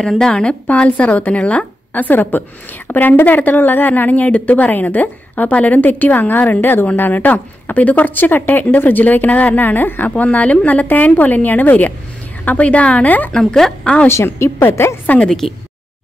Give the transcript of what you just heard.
ഇതാണ് പാൽ സർബത്തിനുള്ള സിറപ്പ്. അപ്പോൾ രണ്ട് തരത്തിലുള്ള കാരണമാണ് ഞാൻ എടുത്തു പറയണത്. അപ്പോൾ പലരും തെറ്റി വാങ്ങാറുണ്ട്, അതുകൊണ്ടാണ് കേട്ടോ. അപ്പോൾ ഇത് കുറച്ച് കട്ടയുണ്ട് ഫ്രിഡ്ജിൽ വെക്കുന്ന കാരണമാണ്. അപ്പോൾ എന്നാലും നല്ല തേൻ പോലെ തന്നെയാണ് വരിക. അപ്പോൾ ഇതാണ് നമുക്ക് ആവശ്യം ഇപ്പോഴത്തെ സംഗതിക്ക്.